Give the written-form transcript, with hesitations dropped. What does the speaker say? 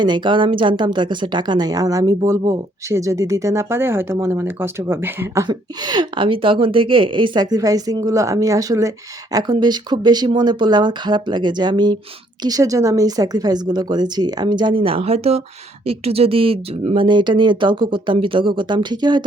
নাই। কারণ আমি জানতাম তার কাছে টাকা নাই। আর আমি বলব, সে যদি দিতে না পারে হয়তো মনে মনে কষ্ট পাবে। আমি আমি তখন থেকে এই স্যাক্রিফাইসিং গুলো আমি আসলে এখন খুব বেশি মনে পড়লে আমার খারাপ লাগে যে আমি কিসের জন্য আমি এই স্যাক্রিফাইস গুলো করেছি। আমি জানি না। হয়তো একটু যদি মানে এটা নিয়ে তর্ক করতাম, বিতর্ক করতাম, ঠিকই হয়তো।